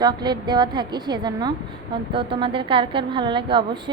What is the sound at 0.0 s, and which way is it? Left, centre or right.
A woman's voice, centre.